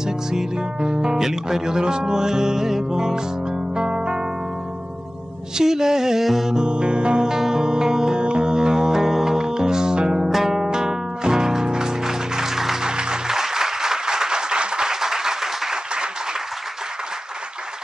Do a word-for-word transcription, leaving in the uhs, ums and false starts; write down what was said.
Exilio y el imperio de los nuevos chilenos.